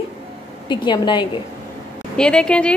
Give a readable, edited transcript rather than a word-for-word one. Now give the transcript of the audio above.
टिक्कियाँ बनाएंगे। ये देखें जी।